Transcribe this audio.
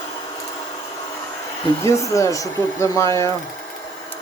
Єдине, що тут немає.